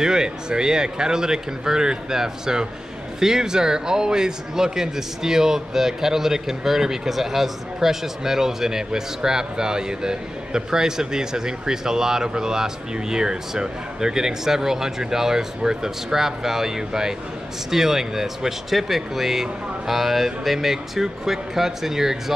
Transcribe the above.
Do it. So yeah, catalytic converter theft. So thieves are always looking to steal the catalytic converter because it has precious metals in it with scrap value. The price of these has increased a lot over the last few years. So they're getting several $100s worth of scrap value by stealing this, which typically they make two quick cuts in your exhaust.